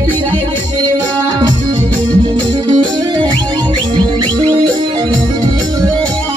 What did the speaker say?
फिराय।